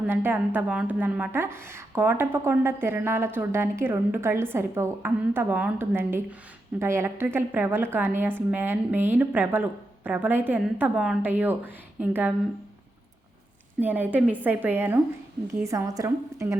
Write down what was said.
అంటే అంత బాగుంటుందన్నమాట. కోటప్పకొండ తిరణాల చూడడానికి రెండు కళ్ళు సరిపోవు, అంత బాగుంటుందండి. ఇంకా ఎలక్ట్రికల్ ప్రభలు కానీ అసలు మెయిన్ ప్రభలు అయితే ఎంత బాగుంటాయో. ఇంకా నేనైతే మిస్ అయిపోయాను ఇంక ఈ సంవత్సరం. ఇంక.